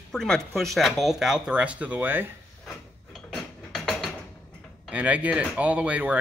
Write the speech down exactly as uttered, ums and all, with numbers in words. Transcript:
Pretty much push that bolt out the rest of the way. And I get it all the way to where I